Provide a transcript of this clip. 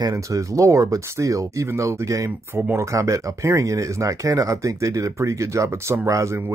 canon to his lore, but still, even though the game for Mortal Kombat appearing in it is not canon, I think they did a pretty good job at summarizing what